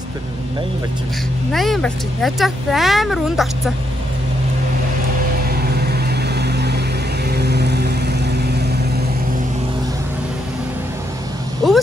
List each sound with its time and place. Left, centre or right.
1.5 s speech: centre
5.5 s vehicle: right
11.6 s vehicle: centre